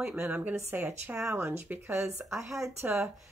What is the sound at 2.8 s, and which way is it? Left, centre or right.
Speech, right.